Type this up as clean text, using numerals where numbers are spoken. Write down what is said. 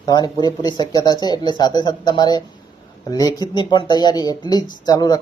થવાની પૂરેપૂરી શક્યતા છે. એટલે સાથે સાથે તમારે લેખિતની પણ તૈયારી એટલી જ ચાલુ.